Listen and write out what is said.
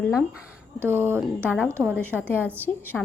তো দাঁড়াও, তোমাদের সাথে আসছি।